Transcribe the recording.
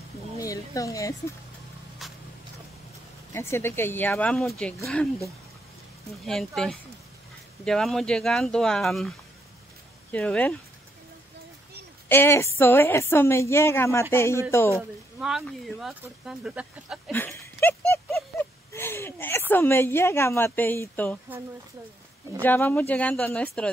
Milton ese. Así es de que ya vamos llegando, mi gente. Ya vamos llegando a... Quiero ver. Eso me llega, Mateito. Mami, me va cortando la cabeza. Eso me llega, Mateito. Ya vamos llegando a nuestro